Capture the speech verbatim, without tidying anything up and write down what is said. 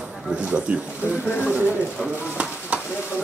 Legislativo.